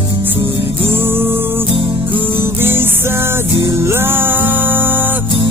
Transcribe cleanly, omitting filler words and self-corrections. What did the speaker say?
Sungguh ku bisa gila.